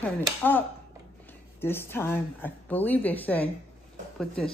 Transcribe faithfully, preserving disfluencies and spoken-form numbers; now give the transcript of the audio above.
Turn it up. This time, I believe they say put this.